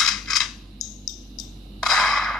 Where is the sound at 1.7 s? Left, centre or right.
Centre.